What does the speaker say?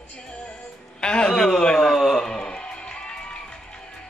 Aduh, enak. Oh.